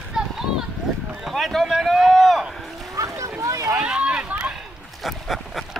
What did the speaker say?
Weiter, Menno!